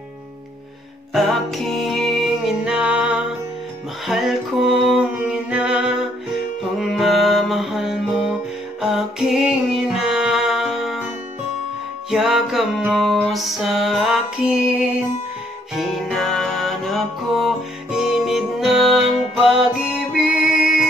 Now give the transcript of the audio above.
Aking ina, mahal kong ina, pagmamahal mo, aking ina. Yakap mo sa akin, hinanap ko init ng pag-ibig.